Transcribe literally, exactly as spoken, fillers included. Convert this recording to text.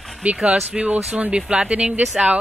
because we will soon be flattening this out.